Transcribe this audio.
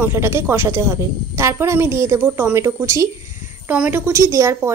মশলাটাকে কষাতে হবে। তারপর আমি দিয়ে দেবো টমেটো কুচি। টমেটো কুচি দেওয়ার পর।